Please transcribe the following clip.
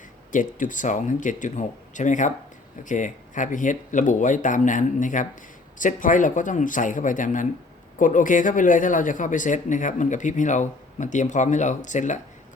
7.2 ถึง 7.6 ใช่ไหมครับ โอเค ค่า pH ระบุไว้ตามนั้นนะครับ set point เราก็ต้องใส่เข้าไปตามนั้น กดโอเคเข้าไปเลยถ้าเราจะเข้าไปเซตนะครับ มันกระพริบให้เรา มันเตรียมพร้อมให้เราเซตละ